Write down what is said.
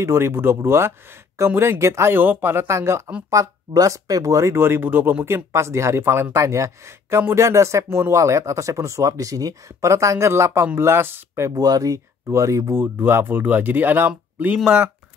2022. Kemudian Gate.io pada tanggal 14 Februari 2020, mungkin pas di hari Valentine ya. Kemudian ada SafeMoon Wallet atau SafeMoon Swap di sini pada tanggal 18 Februari 2022. Jadi ada 5